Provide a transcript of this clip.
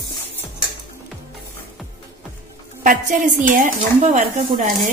பச்சரிசியை ரொம்ப வறுக்கக்கூடாது.